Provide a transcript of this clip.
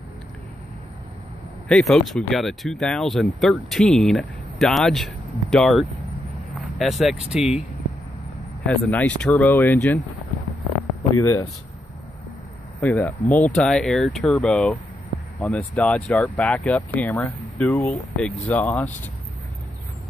Hey folks, we've got a 2013 Dodge Dart SXT. Has a nice turbo engine. Look at this. Look at that multi-air turbo on this Dodge Dart, backup camera, dual exhaust.